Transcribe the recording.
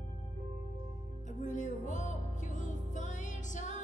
I really hope you'll find.